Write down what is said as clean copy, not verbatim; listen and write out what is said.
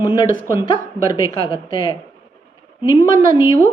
ಮುನ್ನಡೆಸ್ಕೊತ ಬರಬೇಕಾಗತ್ತೆ. ನಿಮ್ಮನ್ನು ನೀವು.